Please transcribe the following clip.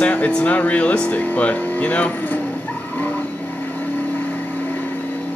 It's not realistic, but you know.